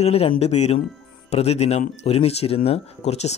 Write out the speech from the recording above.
രണ്ടുപേരും പ്രതിദിനം ഒരുമിച്ചിരുന്ന് കുറച്ച്